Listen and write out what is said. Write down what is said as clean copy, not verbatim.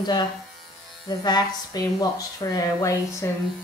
Under the vet, being watched for her weight and